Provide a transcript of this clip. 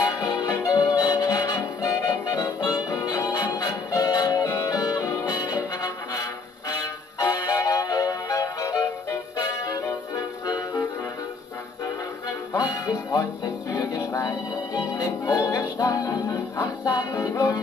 Was ist heute für Geschrei in dem Vogelstall? Ach, sagen Sie bloß.